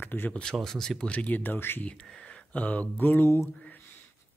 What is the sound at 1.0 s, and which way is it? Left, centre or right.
Speech, left.